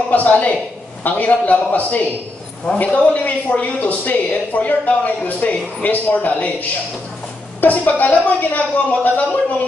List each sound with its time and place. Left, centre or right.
0.1 s a man's voice: left
7.6 s a man's voice: left